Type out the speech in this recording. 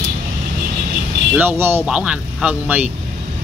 Logo bảo hành Hần Mì.